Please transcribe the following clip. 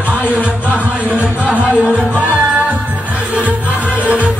हाय रब्बा, हाय रब्बा, हाय रब्बा।